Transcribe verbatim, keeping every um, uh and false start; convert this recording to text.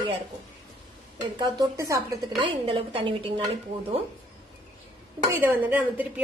இருக்கும். இதுக்காக தொட்டு சாப்பிட்றதுக்குன்னா இந்த அளவுக்கு தண்ணி விட்டிங்கனாலே போதும். இப்போ இதை வந்துட்டு நம்ம திருப்பி.